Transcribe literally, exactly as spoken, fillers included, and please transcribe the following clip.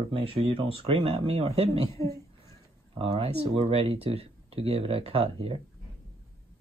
Make sure you don't scream at me or hit me. All right, so we're ready to, to give it a cut here.